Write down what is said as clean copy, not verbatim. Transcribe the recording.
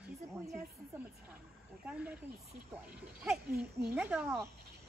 其实不应该撕这么长，我刚刚应该给你撕短一点。太你那个哦。